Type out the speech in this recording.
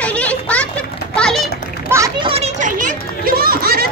चाहिए, इस बात की भली भांति होनी चाहिए कि वो औरत।